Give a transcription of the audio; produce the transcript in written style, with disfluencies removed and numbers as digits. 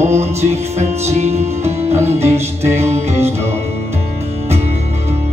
Mond sich verzieht, an dich denk ich noch.